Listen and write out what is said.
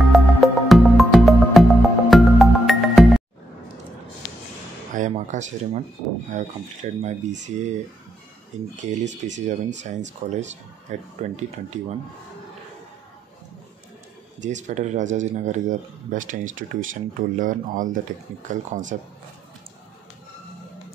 I am Akash Hiremath. I have completed my BCA in KLE Species Science College at 2021. JSpider Rajajinagar is the best institution to learn all the technical concepts.